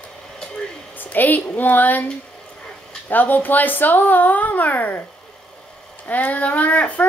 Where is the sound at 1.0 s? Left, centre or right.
Left.